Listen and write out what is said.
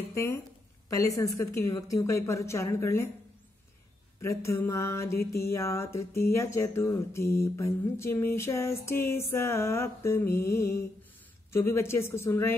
देखते हैं, पहले संस्कृत की विभक्तियों का एक बार उच्चारण कर लें। प्रथमा, द्वितीया, तृतीया, चतुर्थी, पंचमी, षष्ठी, सप्तमी। जो भी बच्चे इसको सुन रहे हैं।